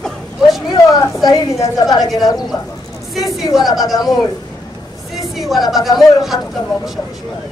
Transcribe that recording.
Mheshimiwa Saidi Nyanzabara Geraruma, sisi wana Bagamoyo, sisi wana Bagamoyo hatutamwangusha Mheshimiwa.